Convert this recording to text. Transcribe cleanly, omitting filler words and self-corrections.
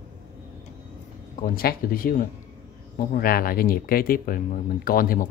Con sát vô tí xíu nữa, mốt nó ra lại cái nhịp kế tiếp rồi mình con thêm một.